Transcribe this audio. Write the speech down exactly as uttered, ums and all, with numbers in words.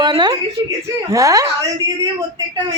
না? শিখেছে। হ্যাঁ? টাওয়েল দিয়ে দিয়ে প্রত্যেকটা।